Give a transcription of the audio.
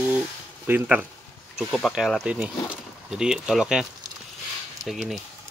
Printer, cukup pakai alat ini. Jadi coloknya kayak gini.